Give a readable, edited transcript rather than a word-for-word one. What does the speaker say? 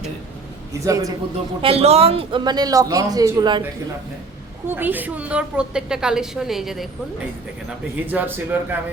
হিজাবের উপর দিয়েও পরতে হ্যাঁ, লং মানে লকেট যেগুলো আর কি। দেখেন আপনি। খুবই সুন্দর প্রত্যেকটা কালেকশন। এই যে দেখুন। এই যে দেখেন আপনি হিজাব, সিলভার কামিজ।